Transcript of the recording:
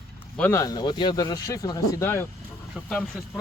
Банально. От я даже з шифінга сідаю, щоб там щось.